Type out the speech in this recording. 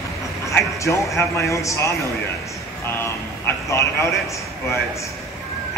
I don't have my own sawmill yet. I've thought about it, but